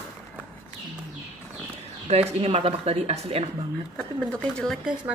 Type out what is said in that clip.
Guys, ini martabak tadi asli enak banget. Tapi bentuknya jelek guys.